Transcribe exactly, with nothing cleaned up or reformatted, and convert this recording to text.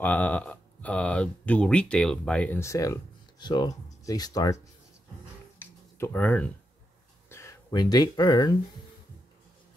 uh, uh, do retail, buy and sell. So they start to earn. When they earn,